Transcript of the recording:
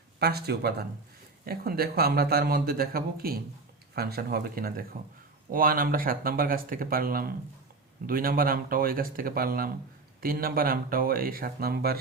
পাঁচটি উপাদান। এখন দেখো, আমরা তার মধ্যে দেখাবো কি ফাংশন হবে কিনা। দেখো, 1 আমরা 7 নাম্বার গাছ থেকে পারলাম, 2 নাম্বার আমটাও এই গাছ থেকে পারলাম, 3 নাম্বার আমটাও এই 7 নাম্বার।